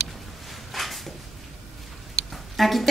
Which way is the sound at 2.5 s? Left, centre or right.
Centre.